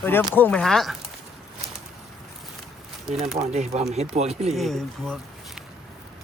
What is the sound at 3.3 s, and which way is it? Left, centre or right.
Speech, right.